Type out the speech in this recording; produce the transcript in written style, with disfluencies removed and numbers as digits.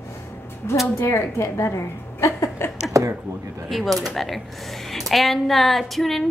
Will Derek get better? Derek will get better. He will get better. And tune in.